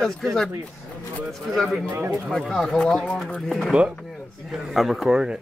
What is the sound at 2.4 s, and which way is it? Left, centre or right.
A man's voice, centre.